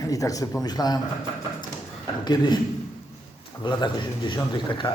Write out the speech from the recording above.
I tak sobie pomyślałem, bo kiedyś w latach 80. taka